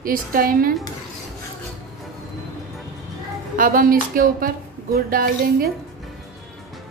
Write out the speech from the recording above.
इस टाइम में। अब हम इसके ऊपर गुड़ डाल देंगे।